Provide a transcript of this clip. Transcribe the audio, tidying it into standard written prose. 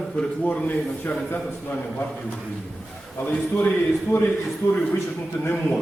Перетворений навчальний центр Національної гвардії України. Але історія є історія, і історію вичерпнути не можна.